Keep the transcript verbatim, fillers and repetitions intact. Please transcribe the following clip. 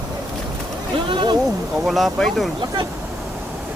Oo, kawala pa, idol. Laki.